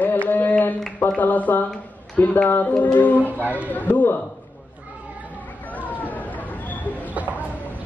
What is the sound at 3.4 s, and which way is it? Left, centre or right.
Speech, right.